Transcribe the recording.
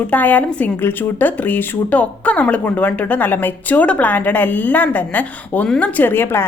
ഷൂട്ടായാലും single shoot, 3 shoot ഒക്കെ നമ്മൾ കൊണ്ടുവന്നിട്ടുണ്ട്. നല്ല മെച്ചുവേർഡ് പ്ലാന്റാണ് എല്ലാം തന്നെ, ഒന്നും ചെറിയ പ്ലാന്റ്.